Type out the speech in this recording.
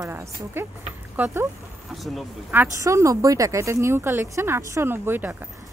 করা আছে। ওকে, কত? 890 টাকা। এটা নিউ কালেকশন, 890 টাকা।